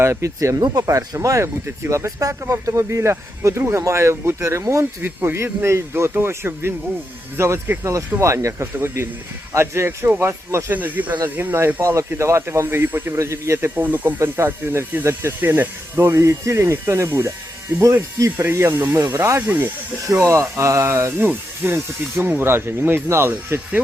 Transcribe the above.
Під цим? Ну, по-перше, має бути ціла безпека в автомобіля. По-друге, має бути ремонт відповідний до того, щоб він був в заводських налаштуваннях автомобіля. Адже якщо у вас машина зібрана з гімна і палок і давати вам, ви її потім розіб'єте, повну компенсацію на всі запчастини, нові і цілі ніхто не буде. І були всі приємно ми вражені, що, ну, в принципі, чому вражені? Ми знали, що це.